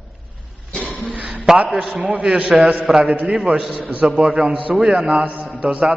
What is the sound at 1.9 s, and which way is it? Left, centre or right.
Speech, right.